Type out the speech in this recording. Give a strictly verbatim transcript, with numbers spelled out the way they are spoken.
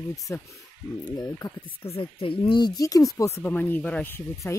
Как это сказать-то, не диким способом они выращиваются, а